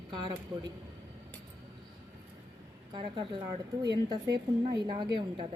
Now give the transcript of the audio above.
కారపొడి కరకరలాడుతూ ఎంతసేపు ఉన్నా ఇలాగే ఉంటుంది.